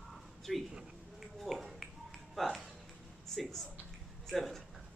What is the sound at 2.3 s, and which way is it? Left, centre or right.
Music, centre.